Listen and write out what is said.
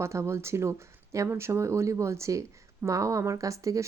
কথা বলছিল। এমন সময় অলি বলছে, মাও আমার কাছ থেকে।